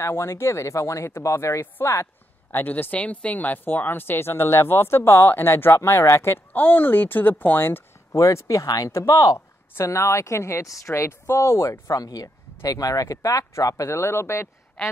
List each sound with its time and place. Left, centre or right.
0.0 s speech: left
2.6 s speech: left
5.8 s speech: left
6.5 s speech: left
8.1 s speech: left
8.9 s speech: left
9.8 s speech: left
11.9 s speech: left
13.8 s speech: left
14.8 s a man's voice: centre